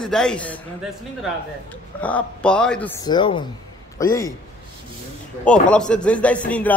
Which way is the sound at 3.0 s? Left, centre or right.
Centre.